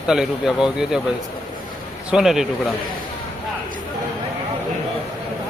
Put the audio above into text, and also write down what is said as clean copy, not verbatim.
45 રૂપિયા ભાવ થયો છે ભાઈ સોનેરી ટુકડા.